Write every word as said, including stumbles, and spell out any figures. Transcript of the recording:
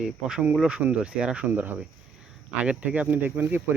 পশমগুলো সুন্দর, চেহারা সুন্দর হবে। আগের থেকে আপনি দেখবেন কি।